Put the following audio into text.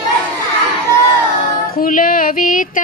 खुलविता.